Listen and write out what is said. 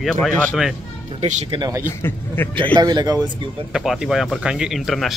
ये भाई हाथ में ब्रिटिश चिकन है भाई, झंडा भी लगा हुआ इसके ऊपर। चपाती भाई यहाँ पर खाएंगे इंटरनेशनल।